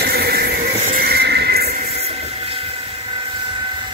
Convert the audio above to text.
(no speech)